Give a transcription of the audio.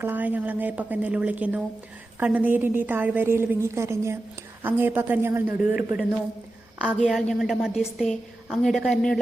മക്കളായ ഞങ്ങൾ അങ്ങേ പക്കൽ നിലവിളിക്കുന്നു. കണ്ണുനീരിന്റെ താഴ്വരയിൽ വിങ്ങിക്കരഞ്ഞ് അങ്ങേ പക്കൽ ഞങ്ങൾ നെടുവേർപ്പെടുന്നു. ആകയാൽ ഞങ്ങളുടെ മധ്യസ്ഥെ, അങ്ങയുടെ കരുണയുള്ള